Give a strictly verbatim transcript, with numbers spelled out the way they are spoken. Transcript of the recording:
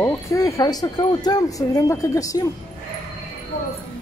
Ok, hai să căutăm, să vedem dacă găsim.